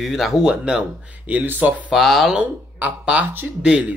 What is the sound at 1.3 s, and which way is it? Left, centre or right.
Speech, right.